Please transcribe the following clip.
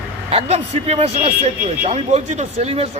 একদম সিপিএম এর সঙ্গে সেট রয়েছে। আমি বলছি তো সেলিমের সঙ্গে।